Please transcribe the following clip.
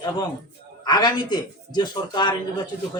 এবং আগামীতে যে সরকার নির্বাচিত হয়ে।